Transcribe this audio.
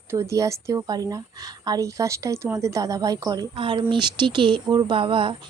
তো দিয়ে আসতেও পারি না। আর এই কাজটাই তোমাদের দাদাভাই করে। আর মিষ্টিকে ওর বাবা।